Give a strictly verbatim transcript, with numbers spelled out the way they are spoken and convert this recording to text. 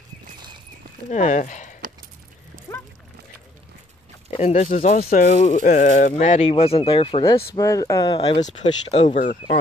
Uh, and this is also, uh, Maddie wasn't there for this, but uh, I was pushed over on.